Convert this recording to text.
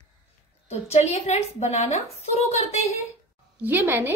तो चलिए फ्रेंड्स, बनाना शुरू करते हैं। ये मैंने